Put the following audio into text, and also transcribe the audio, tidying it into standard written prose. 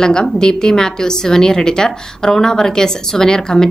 അംഗം Deepthi Mathew souvenir editor, Rona Varghese souvenir committee.